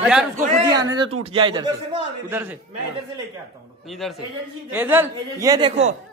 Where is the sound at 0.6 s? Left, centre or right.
Centre.